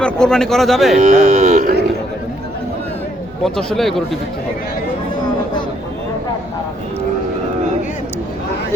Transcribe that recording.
এবার কোরবানি করা যাবে? 50 হলে এই গরুটি বিক্রি হবে।